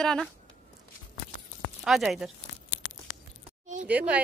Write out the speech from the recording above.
आना, आ जा इधर। देखो।